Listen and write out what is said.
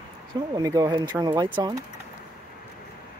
So let me go ahead and turn the lights on.